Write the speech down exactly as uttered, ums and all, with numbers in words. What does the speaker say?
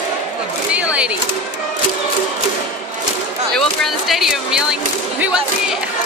Beer lady. They walk around the stadium yelling, "Who wants beer?"